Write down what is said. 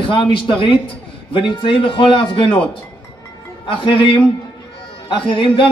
המשטרית ונמצאים בכל ההפגנות. אחרים גם.